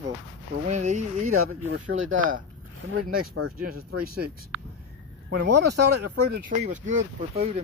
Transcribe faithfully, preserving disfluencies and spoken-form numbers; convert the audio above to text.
For when you eat of it, you will surely die. Let me read the next verse, Genesis three six. When the woman saw that the fruit of the tree was good for food and